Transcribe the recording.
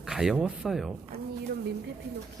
가여웠어요. 아니, 이런 민폐 피노키오.